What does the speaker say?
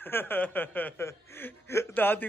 दादी।